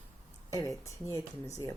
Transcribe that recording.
Evet, niyetimizi